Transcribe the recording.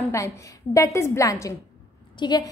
Time, that is blanching, ठीक है।